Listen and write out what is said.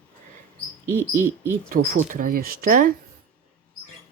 I tu futro jeszcze.